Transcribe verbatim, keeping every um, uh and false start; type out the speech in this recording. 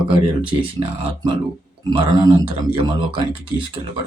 కార్యాలు చేసిన ఆత్మలు మరణానంతరం యమలోకానికి తీసుకెళ్లబడతాయి.